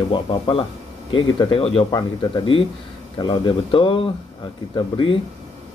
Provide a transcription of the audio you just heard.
Buat apa-apalah. Okey, kita tengok jawapan kita tadi. Kalau dia betul, kita beri.